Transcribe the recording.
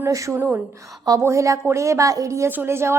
শুনুন। অবহেলা করে বা এড়িয়ে চলে যাওয়ার।